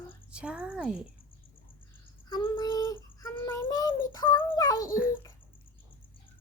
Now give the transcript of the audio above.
ใช่ ทำไมแม่มีท้องใหญ่อีก?